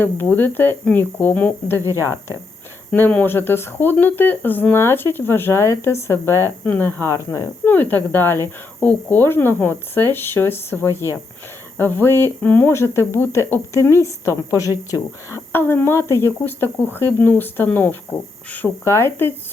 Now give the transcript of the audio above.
Будете нікому довіряти. Не можете схуднути, значить, вважаєте себе негарною. Ну і так далі. У кожного це щось своє. Ви можете бути оптимістом по життю, але мати якусь таку хибну установку. Шукайте.